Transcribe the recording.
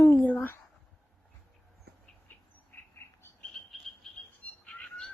Зрозуміла.